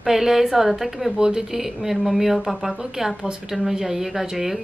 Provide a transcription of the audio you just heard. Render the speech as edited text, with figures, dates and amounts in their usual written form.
पहले ऐसा होता था कि मैं बोलती थी मेरी मम्मी और पापा को कि आप हॉस्पिटल में जाइएगा जाइएगा।